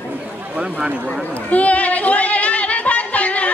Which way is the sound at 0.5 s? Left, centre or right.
Right.